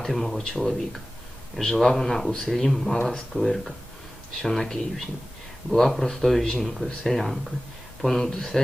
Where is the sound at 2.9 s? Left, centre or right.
Centre.